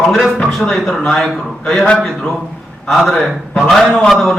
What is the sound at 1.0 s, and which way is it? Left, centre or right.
Speech, centre.